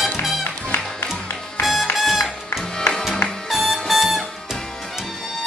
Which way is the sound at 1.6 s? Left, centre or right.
Centre.